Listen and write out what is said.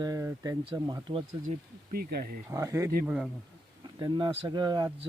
त्यांचं महत्त्वाचं जे पीक आहे हा, हे बघा. त्यांना सगळं आज.